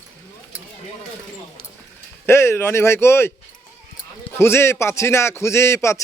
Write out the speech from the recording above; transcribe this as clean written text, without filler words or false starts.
এই রনি ভাই কই? খুঁজেই পাচ্ছি না, খুঁজেই পাচ্ছি।